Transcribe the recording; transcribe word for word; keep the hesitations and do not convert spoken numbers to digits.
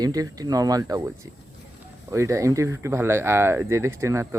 MT fifty নর্মালটা বলছি, ওইটা MT fifty ভালো লাগে। আর Z x ten আর তো।